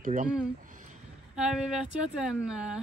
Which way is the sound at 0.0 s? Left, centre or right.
Right.